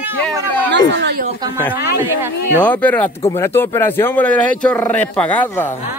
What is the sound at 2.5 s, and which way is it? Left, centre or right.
Speech, centre.